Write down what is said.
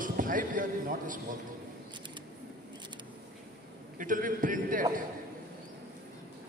5 years is not a small thing. It will be printed.